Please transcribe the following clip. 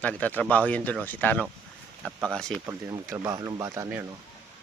Nagtatrabaho yun doon, oh, si Tano. Napakasipag din magtrabaho ng bata na yun. Oh.